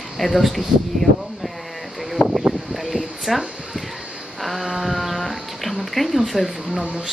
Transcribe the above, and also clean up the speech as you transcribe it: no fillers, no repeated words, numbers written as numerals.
Εδώ στη Χίο με τον Γιώργο και την Ναταλίτσα. Και πραγματικά νιώθω ευγνωμοσύνη.